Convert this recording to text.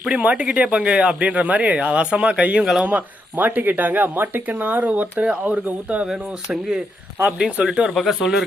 இப்படி மாட்டிக்கிட்டே பங்கு அப்படின்ற மாதிரி வசமா கையும் களவுமா மாட்டிக்கிட்டாங்க. மாட்டிக்கினாரு ஒருத்தர், அவருக்கு ஊத்தா வேணும் சங்கு அப்படின்னு சொல்லிட்டு ஒரு பக்கம்.